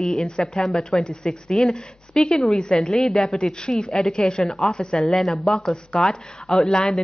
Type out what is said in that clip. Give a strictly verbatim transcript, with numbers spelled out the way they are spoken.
In September twenty sixteen. Speaking recently, Deputy Chief Education Officer Lena Buckle-Scott outlined the